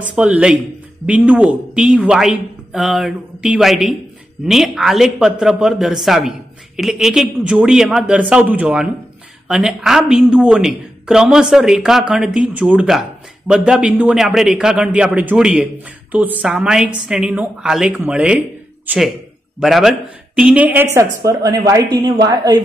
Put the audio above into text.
પર લઈ બિંદુઓ T Y T ને આલેખ પત્ર પર દર્શાવીએ. એટલે એક એક જોડી એમાં દર્શાવતું જવાનું અને આ બિંદુઓને ક્રમશઃ રેખાખંડથી જોડતા, બધા બિંદુઓને આપણે રેખાખંડથી આપણે જોડીએ તો સામાયિક શ્રેણીનો આલેખ મળે છે, બરાબર? ટીને એક્સ અક્ષ પર અને વાય ટીને વાય.